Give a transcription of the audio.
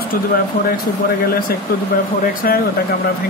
To the power four x উপরে গেলে sec to the power four x হয়, ওটাকে আমরা ভেঙে।